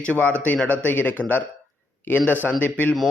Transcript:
பேச்சுவார்த்தை நடத்த இருக்கின்றார். இந்த சந்திப்பில்.